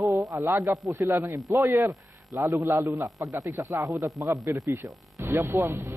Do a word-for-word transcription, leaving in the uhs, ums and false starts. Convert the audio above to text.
Alaga po sila ng employer, lalong-lalo na pagdating sa sahod at mga benepisyo. Yan po ang